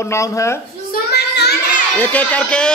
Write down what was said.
Noun है? एक एक करके।